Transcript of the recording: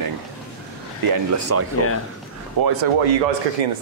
The endless cycle. Yeah. So what are you guys cooking in the